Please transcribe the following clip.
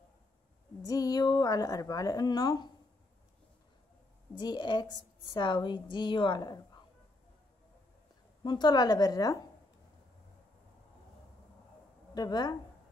du على 4، لأنه dx بتساوي du على 4. منطلع لبرا ربع.